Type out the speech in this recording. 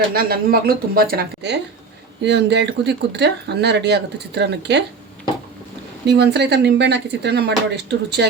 ನನ್ನ ಮಗಳು ತುಂಬ ಚೆನ್ನಾಗ್ತದೆ. ಇದು ಒಂದೆರಡು ಕುದಿ ಕುದ್ರೆ ಅನ್ನ ರೆಡಿ ಆಗುತ್ತೆ ಚಿತ್ರಾನ್ನಕ್ಕೆ. ನೀವು ಒಂದ್ಸಲ ಈ ಥರ ನಿಂಬೆಹಣ್ಣು ಹಾಕಿ ಚಿತ್ರಾನ್ನ ಮಾಡಿ ನೋಡಿ, ಎಷ್ಟು ರುಚಿಯಾಗಿ.